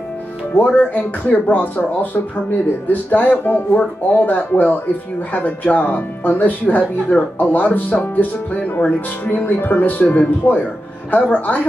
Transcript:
Water and clear broths are also permitted. This diet won't work all that well if you have a job, unless you have either a lot of self-discipline or an extremely permissive employer. However, I